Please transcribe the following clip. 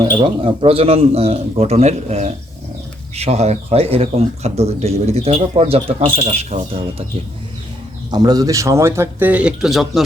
এবং প্রজনন গঠনের সহায়ক হয় এরকম খাদ্য ডেলিভারি দিতে হবে। পর্যাপ্ত কাঁচা ঘাস খাওয়াতে হবে তাকে। আমরা যদি সময় থাকতে একটু যত্ন।